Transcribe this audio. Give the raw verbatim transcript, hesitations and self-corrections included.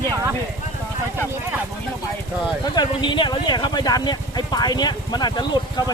แหย่พี่ค่อยจับจับตรงนี้เข้าไป ใช่ ถ้าเกิดบางทีเนี่ยเราแหย่เข้าไปดันเนี่ยไอ้ปลายเนี่ยมันอาจจะหลุดเข้าไป